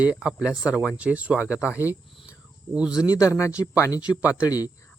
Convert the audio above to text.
आपल्या सर्वांचे स्वागत आहे. उजनी धरणाची पाण्याची पातळी.